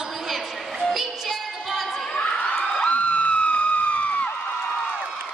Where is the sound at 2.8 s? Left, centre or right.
Left.